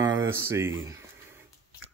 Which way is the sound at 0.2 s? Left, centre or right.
Centre.